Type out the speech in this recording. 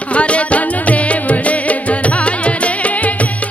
હરે ધન દેવડે ધરાય રે.